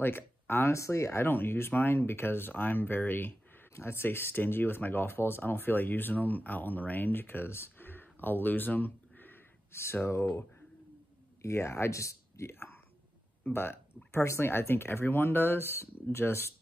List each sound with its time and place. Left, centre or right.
0.0 s speech: left
0.7 s speech: left
1.2 s speech: left
11.4 s speech: left
12.5 s a sound: left
13.4 s speech: left